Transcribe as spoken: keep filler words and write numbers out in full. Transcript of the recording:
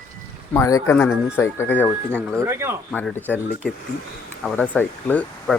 മഴയൊക്കെ നനഞ്ഞ് സൈക്കിളൊക്കെ ചവിട്ടി ഞങ്ങൾ മരടിച്ചാലിലേക്ക് എത്തി. അവിടെ സൈക്കിള്.